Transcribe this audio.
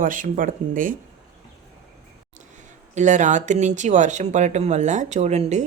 వర్షం పడుతుంది. ఇలా రాత్రి నుంచి వర్షం పడటం వల్ల చూడండి.